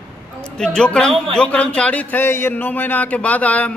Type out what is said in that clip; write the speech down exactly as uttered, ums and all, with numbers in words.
तो जो कर्म जो कर्मचारी थे ये नौ महीना के बाद आया।